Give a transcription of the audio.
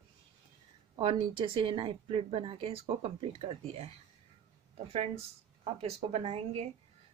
और नीचे से ये नाइफ प्लेट बना के इसको कंप्लीट कर दिया है। तो फ्रेंड्स, आप इसको बनाएंगे।